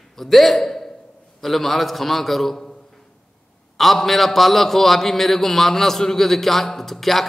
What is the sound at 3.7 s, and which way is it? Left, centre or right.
A man's voice, centre.